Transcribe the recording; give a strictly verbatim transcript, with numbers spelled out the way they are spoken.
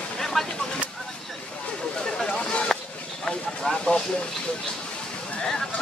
ហើយអក្រាតបលេ។